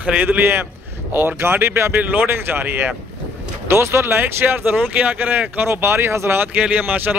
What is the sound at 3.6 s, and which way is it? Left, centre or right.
Speech, right.